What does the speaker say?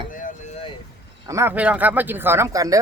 เลยเอาเลย เอามาพี่น้องครับมากินข้าวนำกันเด้อ